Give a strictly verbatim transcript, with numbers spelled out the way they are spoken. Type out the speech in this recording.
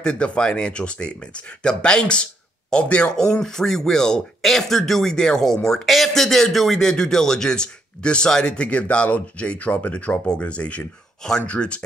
The financial statements. The banks of their own free will, after doing their homework, after they're doing their due diligence, decided to give Donald J. Trump and the Trump Organization hundreds.